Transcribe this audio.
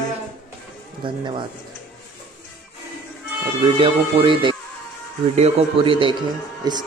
धन्यवाद। और वीडियो को पूरी देखें। इस।